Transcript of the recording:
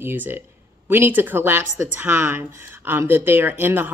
Use it. We need to collapse the time that they are in the